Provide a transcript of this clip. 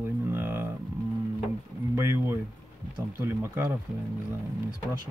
Именно боевой, там то ли Макаров, я не знаю, не спрашивал.